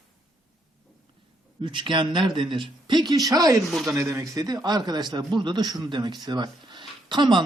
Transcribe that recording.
Üçgenler denir. Peki şair burada ne demek istedi? Arkadaşlar burada da şunu demek istedi. Bak. Tam